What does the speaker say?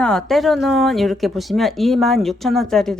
때로는 이렇게 보시면 26,000원짜리도